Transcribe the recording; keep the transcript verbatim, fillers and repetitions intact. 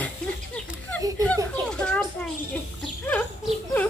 मार खाएंगे।